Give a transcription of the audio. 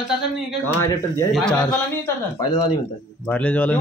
Charger नहीं है क्या? कहाँ एडेप्टर दिया है? ये चार्ज वाला नहीं है चार्जर? वायरलेस वाला नहीं मिलता। वायरलेस वाला।